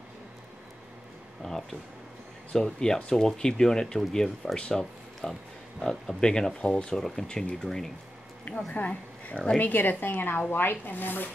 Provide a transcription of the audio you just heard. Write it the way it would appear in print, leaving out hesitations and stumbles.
I'll have to. So yeah, so we'll keep doing it till we give ourselves a big enough hole so it'll continue draining. Okay. Let All right. me get a thing and I'll wipe, and then we